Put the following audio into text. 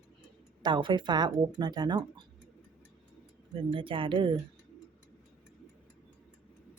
เตาไฟฟ้าอบเนาะจ้ะเนาะ เบิ่งเด้อจ้าเด้อ